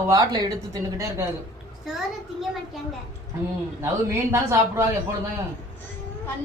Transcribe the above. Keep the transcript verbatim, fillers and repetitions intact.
வாட்டில் எடுத்து தின்னுக்கிட்டே இருக்காது. சோறு திங்க மாட்டாங்க. ம், அது மீன் தானே சாப்பிடுவாங்க எப்பொழுதும்.